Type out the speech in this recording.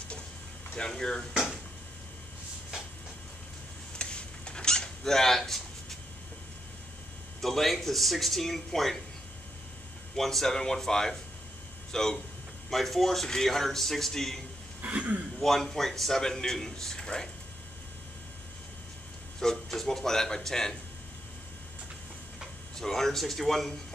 Down here that the length is 16.1715. So my force would be 161.7 newtons, right? So just multiply that by 10. So 161.